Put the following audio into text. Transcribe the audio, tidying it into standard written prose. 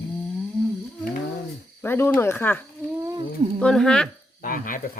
มาดูหน่อยค่ะ ต้นฮัก ตาหายไป